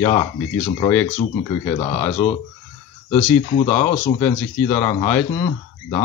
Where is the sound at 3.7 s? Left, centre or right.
Centre.